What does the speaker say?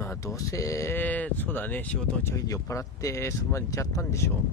まあどうせ、そうだね、仕事の近くで酔っ払ってそのまま寝ちゃったんでしょう。